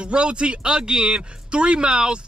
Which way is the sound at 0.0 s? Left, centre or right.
Right.